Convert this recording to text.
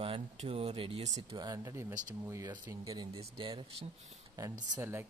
Want to reduce it to 100, you must move your finger in this direction and select.